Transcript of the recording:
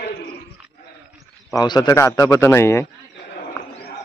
पावसाचा काय आता पता नाही आहे.